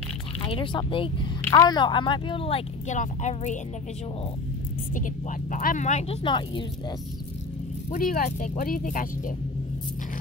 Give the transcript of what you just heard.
Tight or something. I don't know. I might be able to like get off every individual stinking one, but I might just not use this. What do you guys think? What do you think I should do?